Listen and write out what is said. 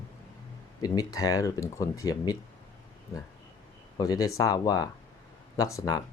เป็นมิตรแท้หรือเป็นคนเทียมมิตร นะ เราจะได้ทราบว่า ลักษณะ